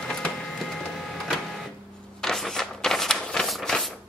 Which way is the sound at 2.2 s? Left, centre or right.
Centre.